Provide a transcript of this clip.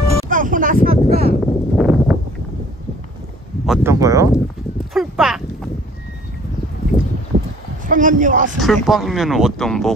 빵 하나 사더라. 어떤 거요? 풀빵. 성함이 와서. 풀빵이면 어떤 뭐?